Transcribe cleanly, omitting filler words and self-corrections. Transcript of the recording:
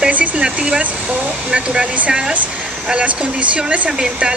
Especies nativas o naturalizadas a las condiciones ambientales.